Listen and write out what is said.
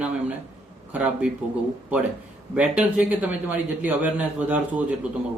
એમણે ખરાબ બી ભોગવવું પડે. બેટર છે કે તમે તમારી જેટલી અવેરનેસ વધારશો, જેટલું તમારું.